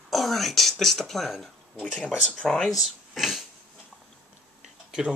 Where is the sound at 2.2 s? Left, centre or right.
Centre.